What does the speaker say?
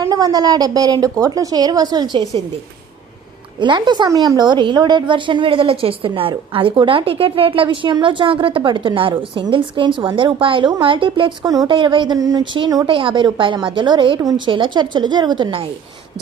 272 కోట్లు షేర్ వసూలు చేసింది. ఇలాంటి సమయంలో రీలోడెడ్ వర్షన్ విడుదల చేస్తున్నారు. అది కూడా టికెట్ రేట్ల విషయంలో జాగ్రత్త పడుతున్నారు. సింగిల్ స్క్రీన్స్ 100 రూపాయలు, మల్టీప్లెక్స్కు 125 నుంచి 150 రూపాయల మధ్యలో రేటు ఉంచేలా చర్చలు జరుగుతున్నాయి.